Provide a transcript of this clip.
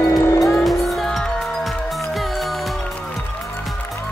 What stars do.